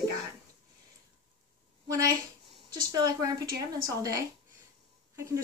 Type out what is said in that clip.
Got. When I just feel like wearing pajamas all day, I can just